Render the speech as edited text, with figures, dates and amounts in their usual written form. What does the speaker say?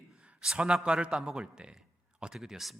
선악과를 따먹을 때 어떻게 되었습니까?